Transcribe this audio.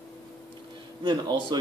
And then also